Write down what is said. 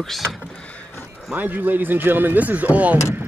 Mind you, ladies and gentlemen, this is all